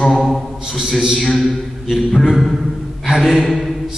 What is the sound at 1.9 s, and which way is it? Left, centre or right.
A man's voice, centre.